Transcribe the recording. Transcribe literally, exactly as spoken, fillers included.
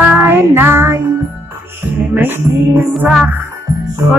בעיניים, שמש ממזרח.